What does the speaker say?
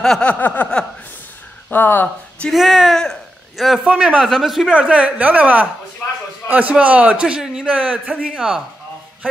啊，今天方便吗？咱们随便再聊聊吧。我洗把手，洗把手。啊，洗把哦，这是您的餐厅啊。好。还。